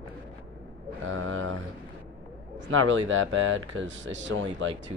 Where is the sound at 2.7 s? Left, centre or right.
Right.